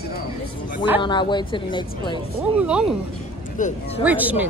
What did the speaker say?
We on our way to the next place. Where we going? Richmond.